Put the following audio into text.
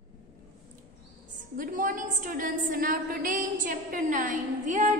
Good morning students. So now today in chapter 9 we are